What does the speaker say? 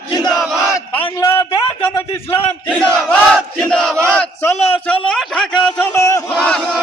জিন্দাবাদ। বাংলাদেশ জামায়াতে ইসলাম জিন্দাবাদ, জিন্দাবাদ। চলো চলো ঢাকা চলো।